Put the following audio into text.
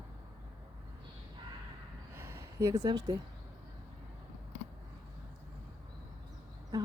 Як завжди.